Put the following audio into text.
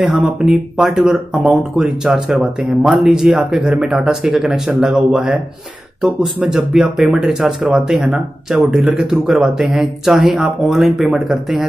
हम अपनी particular amount को रिचार्ज करवाते हैं। मान लीजिए आपके घर में टाटा स्काई का कनेक्शन लगा हुआ है, तो उसमें जब भी आप पेमेंट रिचार्ज करवाते हैं ना, चाहे वो डीलर के थ्रू करवाते हैं, चाहे आप ऑनलाइन पेमेंट करते हैं,